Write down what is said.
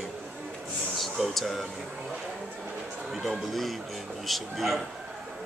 It's go time, and if you don't believe, then you should be here.